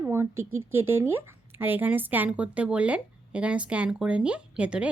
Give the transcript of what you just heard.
Ticket কেটে নিয়ে আর এখানে স্ক্যান করতে বললেন, এখানে স্ক্যান করে নিয়ে ভেতরে।